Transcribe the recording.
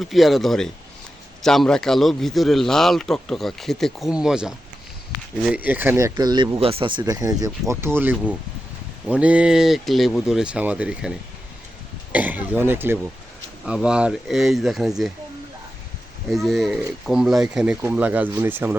পেয়ারা ধরে, চামড়া কালো, ভিতরে লাল টকটকা, খেতে খুব মজা। এই যে এখানে একটা লেবু গাছ আছে, দেখেন এই যে কত লেবু, অনেক লেবু ধরেছে আমাদের এখানে, এই যে অনেক লেবু। আবার এই দেখেন এই যে কমলা, এখানে কমলা গাছ বুনেছি আমরা।